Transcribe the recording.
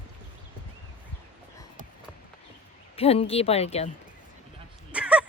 변기 발견.